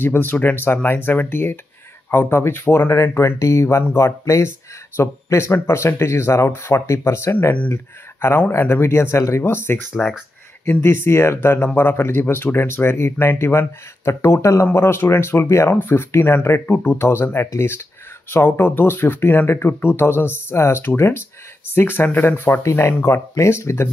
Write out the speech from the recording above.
Eligible students are 978, out of which 421 got placed. So placement percentage is around 40% and the median salary was 6 lakhs. In this year, the number of eligible students were 891. The total number of students will be around 1500 to 2000 at least. So out of those 1500 to 2000 students, 649 got placed with the